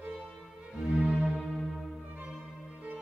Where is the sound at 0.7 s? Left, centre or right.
Centre.